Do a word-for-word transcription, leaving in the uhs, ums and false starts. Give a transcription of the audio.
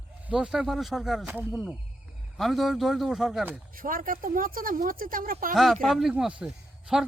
দোষটাই পারে সরকারের সম্পূর্ণ। আমি দোষ দোষ দেবো সরকারের। সরকার তো মরছে না, মরছে তো আমরা। হ্যাঁ, পাবলিক মারছে সরকার।